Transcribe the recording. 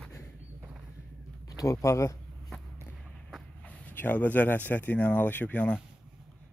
Bu torpağı Kəlbəcər həsrəti ilə alışıb yana.